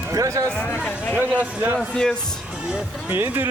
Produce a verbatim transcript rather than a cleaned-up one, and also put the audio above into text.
Gracias. Gracias. Gracias. 얘들은.